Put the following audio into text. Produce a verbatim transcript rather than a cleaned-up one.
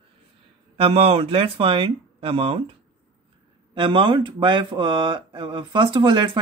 Amount, let's find amount. Amount by, uh, uh, first of all, let's find